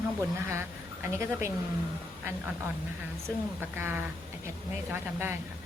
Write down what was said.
ข้างบนนะคะ อันนี้ก็จะเป็น อันอ่อนๆนะคะ ซึ่งปากกา iPad ไม่สามารถทำได้ค่ะ